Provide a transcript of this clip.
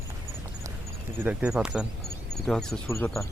এই যে দেখতেই পাচ্ছেন, এদিকে হচ্ছে সূর্যটা।